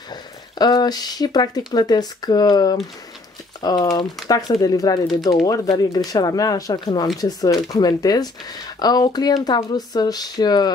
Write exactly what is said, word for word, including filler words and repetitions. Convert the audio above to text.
Uh, și practic plătesc uh, uh, taxa de livrare de două ori, dar e greșeala mea, așa că nu am ce să comentez. Uh, o clientă a vrut să-și uh,